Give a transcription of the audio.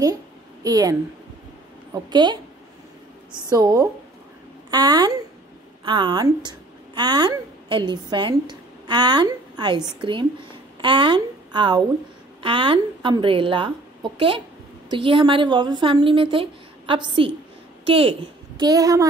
AN. Okay, so an ant, an elephant, an ice cream, an owl, an umbrella. Okay, तो ये हमारे vowel family में थे। अब सी, के हमारे।